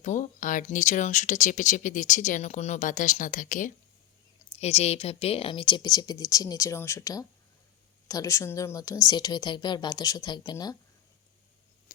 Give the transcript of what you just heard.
আর নিচের অংশটা চেপে চেপে দিচ্ছি যেন কোনো বাতাস না থাকে। এই যে এইভাবে আমি চেপে চেপে দিচ্ছি নিচের অংশটা, তাহলে সুন্দর মতন সেট হয়ে থাকবে আর বাতাসও থাকবে না।